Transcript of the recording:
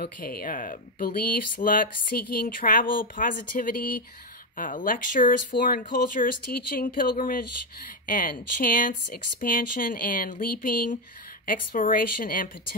Okay, beliefs, luck, seeking, travel, positivity, lectures, foreign cultures, teaching, pilgrimage, and chance, expansion, and leaping, exploration, and potential.